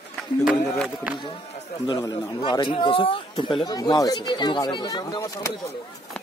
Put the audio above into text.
Recording कर रहे हैं, हम दोनों का लेना, हम लोग आ रहे हैं उधर से, तुम पहले घुमाओ ऐसे, हम लोग आ रहे हैं उधर से।